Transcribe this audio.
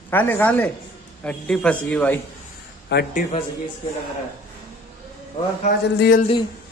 खा ले खा ले। हड्डी फंस गई भाई, हड्डी फंस गई इसके लग रहा है। और खा जल्दी जल्दी।